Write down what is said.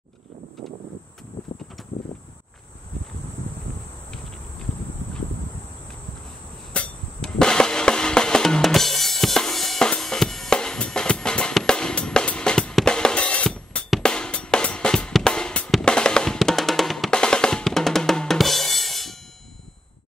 (no speech)